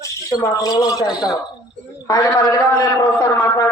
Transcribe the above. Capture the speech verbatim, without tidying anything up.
అంటే మా కులంలో ఉంటాయంటారు. ఆయన మరి ప్రొఫెసర్ మాట్లాడు.